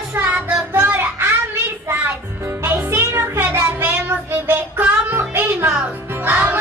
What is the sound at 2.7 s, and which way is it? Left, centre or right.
Music, right.